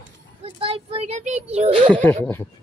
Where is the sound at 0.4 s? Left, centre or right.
Right.